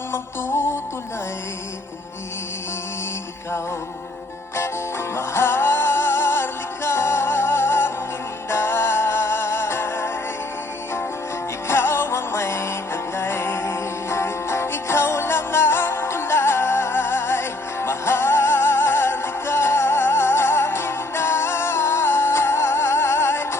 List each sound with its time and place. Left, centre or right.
0.1 s music: left
5.1 s music: left
11.7 s music: left